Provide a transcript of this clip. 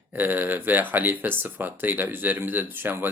ve halife sıfatıyla üzerimize düşen